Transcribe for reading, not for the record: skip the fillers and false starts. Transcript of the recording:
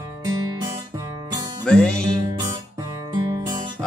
Vem.